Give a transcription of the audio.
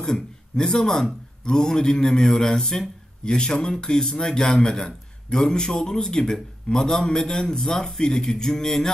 Bakın ne zaman ruhunu dinlemeyi öğrensin? Yaşamın kıyısına gelmeden. Görmüş olduğunuz gibi madam meden zarf fiildeki cümleye ne